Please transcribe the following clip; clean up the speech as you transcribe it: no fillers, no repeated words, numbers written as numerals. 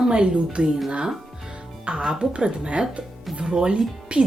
Людина або предмет в ролі.